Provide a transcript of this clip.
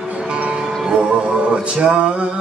我将。